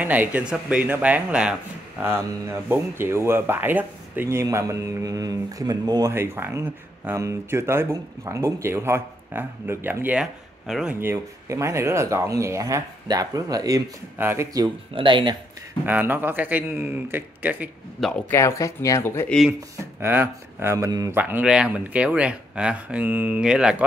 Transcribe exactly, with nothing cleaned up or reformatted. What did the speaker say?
Này trên Shopee nó bán là um, bốn triệu bảy đó. Tuy nhiên mà mình khi mình mua thì khoảng um, chưa tới bốn, khoảng bốn triệu thôi đó, được giảm giá rất là nhiều. Cái máy này rất là gọn nhẹ ha, đạp rất là im. À, cái chiều ở đây nè, à, nó có các cái cái cái cái độ cao khác nhau của cái yên, à, à, mình vặn ra mình kéo ra, à, nghĩa là có.